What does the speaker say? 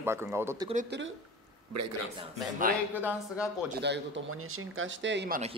バー君が踊ってくれてるブレイクダンス、ね、ブレイクダンスがこう時代とともに進化して、今のヒ